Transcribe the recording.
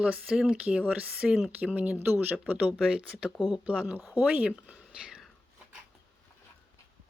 Волосинки, ворсинки, мені дуже подобається такого плану хої.